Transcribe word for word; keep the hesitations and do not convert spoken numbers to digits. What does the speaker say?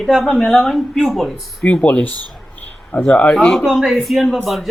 এটা আপনার melamine Piu polish. Piu polish. আচ্ছা, আর এই সাধারণত আমরা এশিয়ান বা।